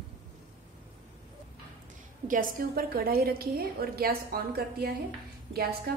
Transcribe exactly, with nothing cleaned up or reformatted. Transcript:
Gas के ऊपर कढ़ाई रखी है और गैस ऑन कर दिया है। गैस का।